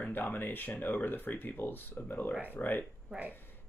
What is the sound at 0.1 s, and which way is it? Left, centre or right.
Speech, left.